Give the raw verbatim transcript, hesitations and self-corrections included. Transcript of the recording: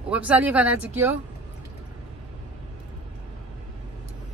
Ou ap salye fanatik yo?